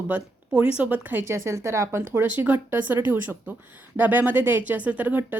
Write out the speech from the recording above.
पोळीसोबत खायची असेल तर आपण थोडीशी घट्टसर ठेवू शकतो. डब्यामध्ये द्यायची असेल तर घट्ट.